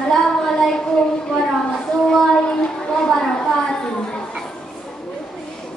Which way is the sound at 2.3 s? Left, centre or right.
Left.